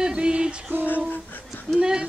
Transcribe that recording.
Небічку, не.